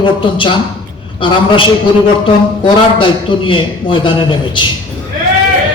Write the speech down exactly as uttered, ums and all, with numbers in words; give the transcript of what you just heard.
পরিবর্তন চান, আর আমরা সেই পরিবর্তন করার দায়িত্ব নিয়ে ময়দানে নেমেছি।